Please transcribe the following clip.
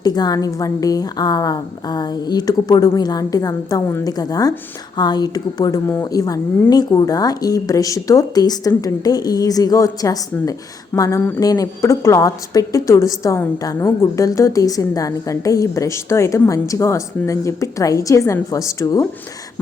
కానివ్వండి, ఇటుకు పొడుము ఇలాంటిదంతా ఉంది కదా, ఆ ఇటుకు పొడుము ఇవన్నీ కూడా ఈ బ్రష్తో తీస్తుంటుంటే ఈజీగా వచ్చేస్తుంది. నేను ఎప్పుడు క్లాత్స్ పెట్టి తుడుస్తూ ఉంటాను. గుడ్డలతో తీసిన దానికంటే ఈ బ్రష్తో అయితే మంచిగా వస్తుందని చెప్పి ట్రై చేశాను ఫస్ట్.